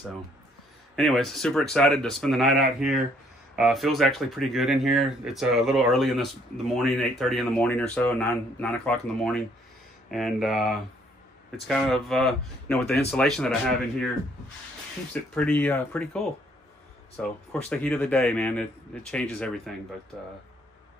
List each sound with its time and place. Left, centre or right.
0.9 s speech: centre
15.3 s speech: centre
17.2 s speech: centre